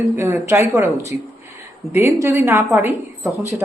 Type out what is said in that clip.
Try করা উচিত। দেন যদি না পারি তখন সেটা।